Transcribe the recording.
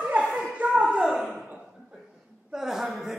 Do you think you're doing? That hung.